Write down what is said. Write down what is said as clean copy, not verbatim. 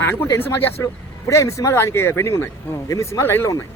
అనుకుంటే ఎన్ని సినిమాలు చేస్తాడు? ఇప్పుడే 8 సినిమాలు ఆయనకి పెండింగ్ ఉన్నాయి, 8 సినిమాలు లైన్లో ఉన్నాయి.